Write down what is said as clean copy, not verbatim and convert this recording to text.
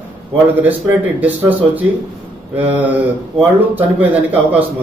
వాళ్ళకి respiratory distress వచ్చి వాళ్ళు చనిపోయేదానికి అవకాశం ఉంది.